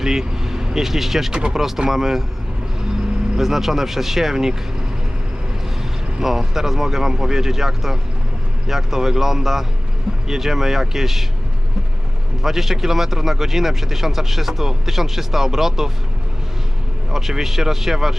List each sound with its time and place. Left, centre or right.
0.0 s speech: centre
1.3 s speech: right
1.5 s speech: centre
3.3 s speech: centre
6.2 s speech: centre
12.4 s speech: centre
17.1 s speech: centre